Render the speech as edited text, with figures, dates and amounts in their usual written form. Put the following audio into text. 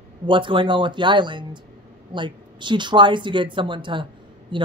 What's going on with the island? Like, she tries to get someone to,